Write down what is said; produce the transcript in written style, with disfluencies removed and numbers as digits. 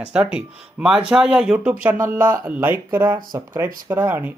साठी माझ्या या यूट्यूब चॅनलला लाईक करा, सबस्क्राईब्स करा आणि.